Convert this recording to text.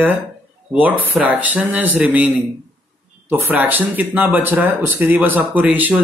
है what fraction is remaining, तो fraction कितना बच रहा है उसके लिए बस आपको रेशियो।